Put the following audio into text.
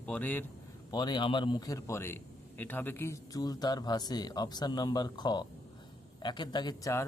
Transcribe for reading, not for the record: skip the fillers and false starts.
পরের পরে আমার মুখের পরে, এটা হবে কি চুল তার ভাসে, অপশান নাম্বার খ। একের দাগে 4।